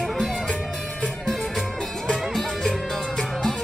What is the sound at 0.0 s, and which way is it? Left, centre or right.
Music, centre.